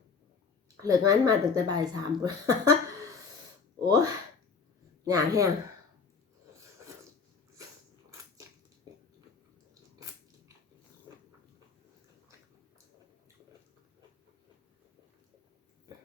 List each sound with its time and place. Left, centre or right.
0.8 s speech: centre
3.8 s speech: centre